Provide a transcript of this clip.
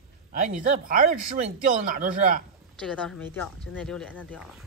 哎，你在盘里吃吧，你掉的哪都是。这个倒是没掉，就那榴莲的掉了。